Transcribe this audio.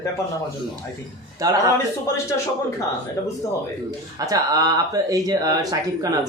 ব্যাপার না আমার জন্য, I think. তাহলে আমি সুপারস্টার স্বপন খান, এটা বুঝতে হবে। আচ্ছা, আপনার এই যে শাকিব খান।